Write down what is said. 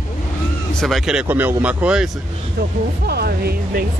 Você vai querer comer alguma coisa? Tô com fome, nem